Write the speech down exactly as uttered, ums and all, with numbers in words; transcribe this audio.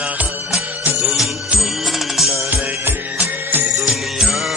रहा, तुम तुम न रहे दुनिया।